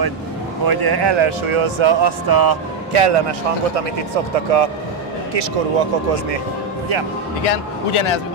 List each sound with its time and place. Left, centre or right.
0.7 s speech: right
2.9 s speech: right
7.4 s speech: left